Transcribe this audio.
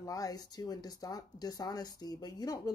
Lies too and dishonesty, but you don't really